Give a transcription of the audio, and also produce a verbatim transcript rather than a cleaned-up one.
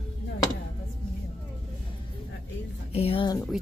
No, yeah, that's from you. That is. And we